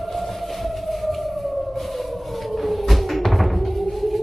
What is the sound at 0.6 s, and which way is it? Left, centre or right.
Siren, centre.